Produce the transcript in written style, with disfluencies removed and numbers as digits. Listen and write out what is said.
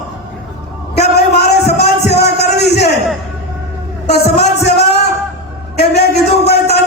કે ભાઈ, મારે સમાજ સેવા કરવી છે. તો સમાજ સેવા એ મેં કીધું કોઈ.